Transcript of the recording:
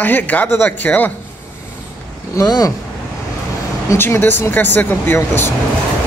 Arregada daquela. Não. Um time desse não quer ser campeão, pessoal.